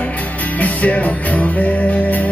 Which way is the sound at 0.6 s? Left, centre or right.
Left.